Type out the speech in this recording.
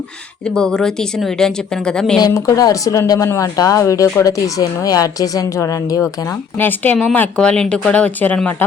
ఇది భోగి రోజు తీసిన వీడియో అని చెప్పాను కదా. మేము కూడా అరిసెలు వండామన్నమాట. ఆ వీడియో కూడా తీసాను, యాడ్ చేశాను చూడండి, ఓకేనా. నెక్స్ట్ ఏమో మా అక్క వాళ్ళ ఇంటికి కూడా వచ్చారనమాట.